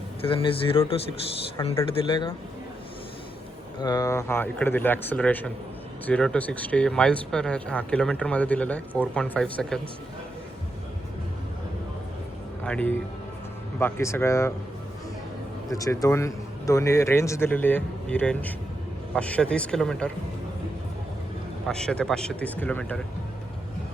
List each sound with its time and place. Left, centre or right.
0.2 s a man's voice: centre
3.8 s a man's voice: centre
12.6 s a man's voice: centre
15.7 s a man's voice: centre
21.7 s speech: centre